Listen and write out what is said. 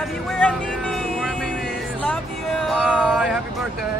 Love you. We're at Mimi's. Love you. Bye. Happy birthday.